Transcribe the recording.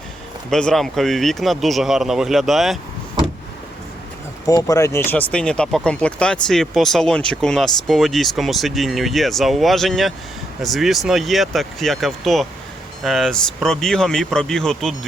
Безрамкові вікна, дуже гарно виглядає. По передній частині та по комплектації, по салончику у нас по водійському сидінню є зауваження. Звісно, є, так як авто з пробігом, і пробігу тут.